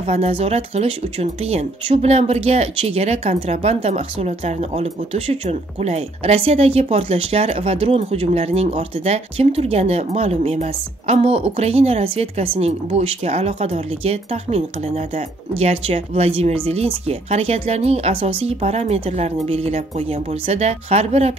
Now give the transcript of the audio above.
Va nazorat qilish uchun qiyin. Shu bilan birga chegara kontrabanda mahsulotlarini olib o'tish uchun qulay. Rossiyadagi portlashlar va dron hujumlarining ortida kim turgani ma'lum emas. Ammo Ukraina razvedkasining bu ishga aloqadorligi taxmin qilinadi. Garchi Vladimir Zelenskiy harakatlarning asosiy parametrlarini belgilab qo'ygan bo'lsa-da, har bir.